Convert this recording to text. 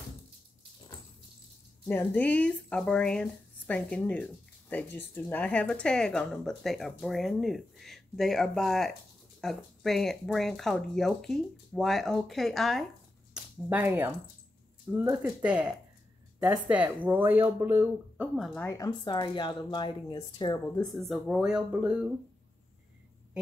Now these are brand spanking new. They just do not have a tag on them, but they are brand new. They are by a brand called Yoki, Yoki. Bam. Look at that. That's that royal blue. Oh, my light. I'm sorry, y'all. The lighting is terrible. This is a royal blue.